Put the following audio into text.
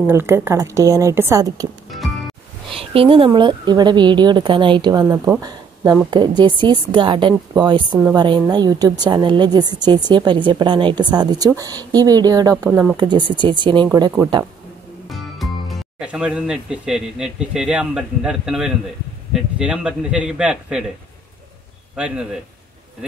നിങ്ങൾക്ക് കളക്ട് ചെയ്യാനായിട്ട് സാധിക്കും. ഇന്ന് നമ്മൾ ഇവിടെ വീഡിയോ എടുക്കാനായിട്ട് വന്നപ്പോൾ നമുക്ക് ജെസീസ് ഗാർഡൻ വോയിസ് എന്ന് പറയുന്ന യൂട്യൂബ് ചാനലിലെ ജെസ്സി ചേച്ചിയെ പരിചയപ്പെടാനായിട്ട് സാധിച്ചു. ഈ വീഡിയോയോടൊപ്പം നമുക്ക് ജെസ്സി ചേച്ചിനെയും കൂടെ കൂട്ടാം. ലൊക്കേഷൻ വരുന്നത് നെട്ടിശ്ശേരി അമ്പലത്തിന്റെ അടുത്താണ് വരുന്നത്. നെട്ടിശ്ശേരി അമ്പലത്തിന്റെ ശരിക്കും ബാക്ക് സൈഡ് വരുന്നത്. ഇത്.